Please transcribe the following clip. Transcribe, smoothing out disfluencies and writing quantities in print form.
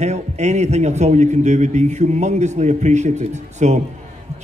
Help, anything at all you can do would be humongously appreciated. So.